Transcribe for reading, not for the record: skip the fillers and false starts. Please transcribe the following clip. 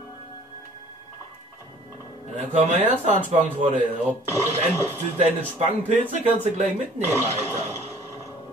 Na, dann komm mal her, Zahnspangentrottel. Deine Spangenpilze kannst du gleich mitnehmen, Alter.